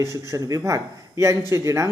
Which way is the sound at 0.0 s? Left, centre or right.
Right.